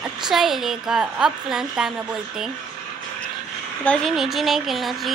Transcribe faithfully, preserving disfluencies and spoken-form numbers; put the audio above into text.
अच्छा ही लेगा। अब फ्रंट कैमरा बोलते। कभी नीचे नहीं खेलना चाहिए।